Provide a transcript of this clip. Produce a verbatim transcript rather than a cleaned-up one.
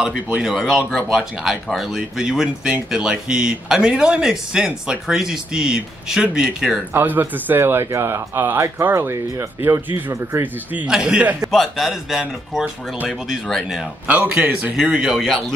Of people, you know, we all grew up watching iCarly, but you wouldn't think that like he, I mean, it only makes sense, like Crazy Steve should be a character. I was about to say like, uh, uh, iCarly, you know, the O Gs remember Crazy Steve. Yeah, but that is them, and of course we're gonna label these right now. Okay, so here we go. We got